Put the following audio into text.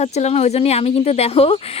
হচ্ছিল না, ওই জন্যই আমি কিন্তু দেখো।